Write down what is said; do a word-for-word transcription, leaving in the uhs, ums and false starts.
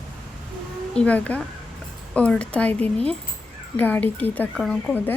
ಇವಾಗ ಹೊರಡ್ತಾ ಇದ್ದೀನಿ. ಗಾಡಿ ಕೀ ತಕ್ಕೊಳಕ್ಕೆ ಹೋದೆ.